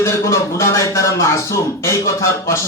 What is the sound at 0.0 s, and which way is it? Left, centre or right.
A man's voice, left.